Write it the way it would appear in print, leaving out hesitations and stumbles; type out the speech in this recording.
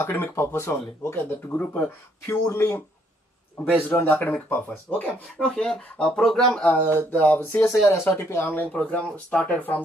Academic purpose only. Okay, that group purely based on the academic purpose. Okay, now here program, the CSIR SRTP online program started from